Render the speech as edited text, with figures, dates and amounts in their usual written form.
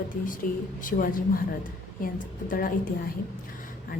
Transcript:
श्री शिवाजी महाराज यांचा पुतळा इथे आहे. आणि.